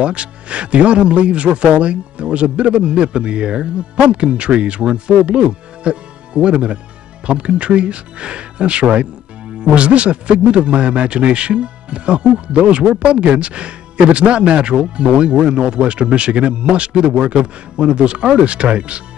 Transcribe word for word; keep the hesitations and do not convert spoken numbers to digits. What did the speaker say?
The autumn leaves were falling. There was a bit of a nip in the air. The pumpkin trees were in full bloom. Uh, wait a minute. Pumpkin trees? That's right. Was this a figment of my imagination? No, those were pumpkins. If it's not natural, knowing we're in northwestern Michigan, it must be the work of one of those artist types.